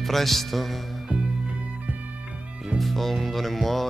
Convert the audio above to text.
Presto, in fondo ne muore.